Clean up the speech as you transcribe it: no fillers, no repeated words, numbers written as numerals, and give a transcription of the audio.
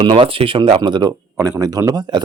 ধন্যবাদ, সেই সঙ্গে আপনাদেরও অনেক অনেক ধন্যবাদ। এত।